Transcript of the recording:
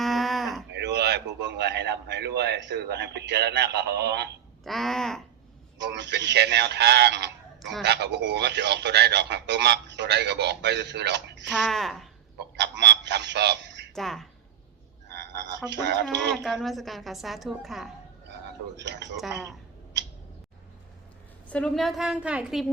ให้รวย ผู้เบิ่งก็ให้ร่ำให้รวย ซื้อก็ให้พิจารณากับของ จ้า เพราะมันเป็นแค่แนวทาง หลวงตาก็บ่ฮู้ว่ามันสิออกตัวใดดอก ตัวมักตัวใดก็บอกไปซื่อๆดอก ค่ะ บอกตามมักตามชอบ จ้า ขอบคุณค่ะ สาธุ กราบนมัสการค่ะ สาธุค่ะ สาธุ สาธุ จ้า สรุปแนวทางท้ายคลิป